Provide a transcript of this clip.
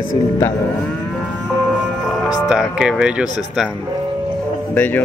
Resultado. Está, qué bellos están. Bellos.